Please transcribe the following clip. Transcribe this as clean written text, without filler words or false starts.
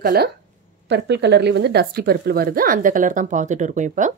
Colour purple கலர்லேயே வந்து dusty purple வருது. அந்த கலர் தான் பார்த்துட்டு இருக்கோம் இப்போ.